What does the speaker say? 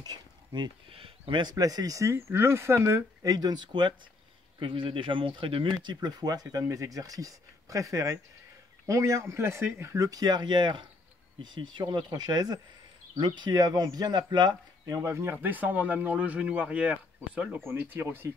On vient se placer ici, le fameux Hayden Squat que je vous ai déjà montré de multiples fois, c'est un de mes exercices préférés. On vient placer le pied arrière ici sur notre chaise, le pied avant bien à plat, et on va venir descendre en amenant le genou arrière au sol, donc on étire aussi.